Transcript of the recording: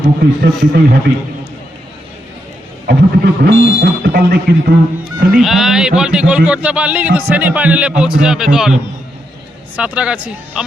Save দিতেই হবে। অপরদিকে গোল করতে পারলে কিন্তু এই বলটি গোল করতে পারলে কিন্তু সেমিফাইনালে পৌঁছে যাবে দল সাঁতরাগাছি।